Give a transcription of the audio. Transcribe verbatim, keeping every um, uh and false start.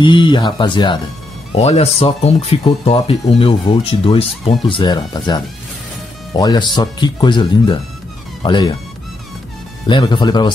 Ih, rapaziada, olha só como que ficou top o meu Volt dois ponto zero, rapaziada. Olha só que coisa linda. Olha aí, ó. Lembra que eu falei pra vocês?